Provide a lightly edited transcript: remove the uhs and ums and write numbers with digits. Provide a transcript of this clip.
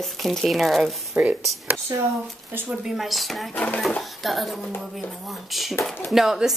Container of fruit. So this would be my snack, and then the other one will be my lunch. No, this